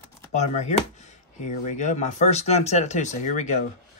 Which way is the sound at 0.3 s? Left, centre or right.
Left.